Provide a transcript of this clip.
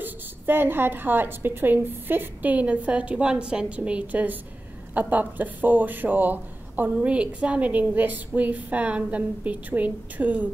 Then had heights between 15 and 31 centimetres above the foreshore. On re-examining this, we found them between 2